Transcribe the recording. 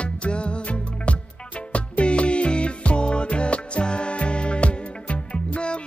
Down before the time. Never.